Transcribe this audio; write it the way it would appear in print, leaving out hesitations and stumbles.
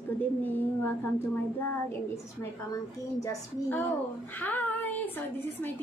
Good evening. Welcome to my vlog, and this is my pamangkin, Jasmine. Oh, hi! So this is my